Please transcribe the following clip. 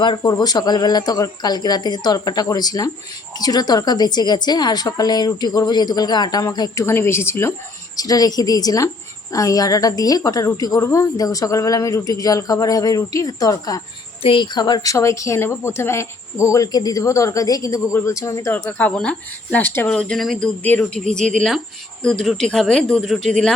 আবার করব সকালবেলা। তো কালকে রাতে যে তরকাটা করেছিলাম কিছুটা তরকা বেঁচে গেছে, আর সকালে রুটি করব, যেহেতু কালকে আটা মাখা একটুখানি বেশি ছিল সেটা রেখে দিয়েছিলাম। এই আটাটা দিয়ে কটা রুটি করব। দেখো সকালবেলা আমি রুটি জলখাবারে হবে রুটি আর তরকা, তো এই খাবার সবাই খেয়ে নেবো। প্রথমে গুগলকে দিয়ে দেবো তরকা দিয়ে, কিন্তু গুগল বলছে আমি তরকা খাবো না। লাস্টে আবার ওর জন্য আমি দুধ দিয়ে রুটি ভিজিয়ে দিলাম, দুধ রুটি খাবে, দুধ রুটি দিলাম।